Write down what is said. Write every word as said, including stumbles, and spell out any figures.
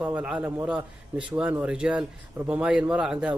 والعالم وراء نسوان ورجال، ربما المرأة عندها.